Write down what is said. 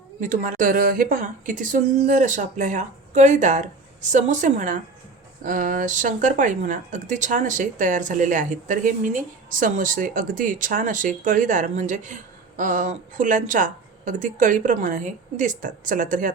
मी तुम्हाला तर हे पहा किती सुंदर अशा आपल्या ह्या कळीदार समोसे म्हणा, शंकरपाळी म्हणा, अगदी छान असे तयार झालेले आहेत. तर हे मिनी समोसे अगदी छान असे कळीदार म्हणजे फुलांच्या अगदी कळीप्रमाणे हे दिसतात. चला तर हे.